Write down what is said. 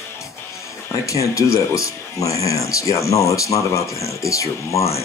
I can't do that with my hands. Yeah, no, it's not about the hand. It's your mind.